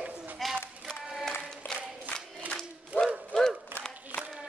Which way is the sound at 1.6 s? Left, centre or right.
Left.